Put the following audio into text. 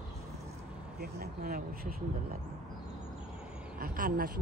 দেখলে আপনারা অবশ্যই সুন্দর লাগবে। আর কান্না।